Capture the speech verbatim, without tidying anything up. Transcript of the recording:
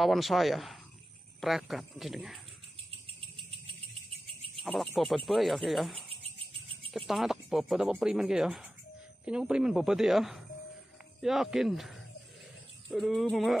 Lawan saya prekat jenenge. Apa tak babat bae ya ya. Kita tangan tak babat apa primen ke ya? Kayaknya primen babat ya. Yakin. Aduh, mama.